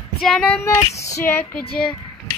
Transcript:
Canımız şarkıcı.